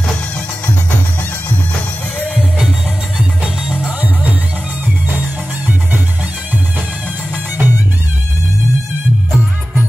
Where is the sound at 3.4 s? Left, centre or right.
Centre.